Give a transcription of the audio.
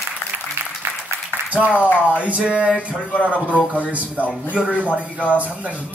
자, 이제 결과를 알아보도록 하겠습니다. 우열을 가리기가 상당히